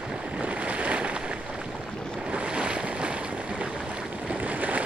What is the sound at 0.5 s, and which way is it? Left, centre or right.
Boat, right.